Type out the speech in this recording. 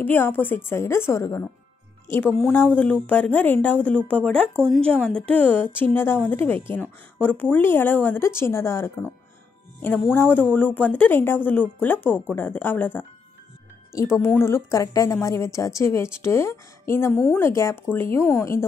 இப்படி opposite side சொருகணும். இப்போ மூணாவது லூப் பாருங்க, ரெண்டாவது லூப்பை விட கொஞ்சம் வந்துட்டு சின்னதாக வந்துட்டு வைக்கணும். ஒரு புள்ளி அளவு வந்துட்டு சின்னதாக இருக்கணும். இந்த மூணாவது லூப் வந்துட்டு ரெண்டாவது லூப்புக்குள்ளே போகக்கூடாது, அவ்வளோதான். இப்போ 3 லூப் கரெக்டாக இந்த மாதிரி வச்சாச்சு. வச்சுட்டு இந்த 3 கேப்குள்ளேயும் இந்த